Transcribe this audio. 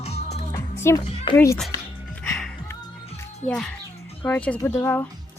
Всім привіт! Я, коротше, збудував.